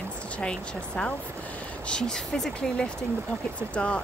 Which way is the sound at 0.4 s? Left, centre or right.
Centre.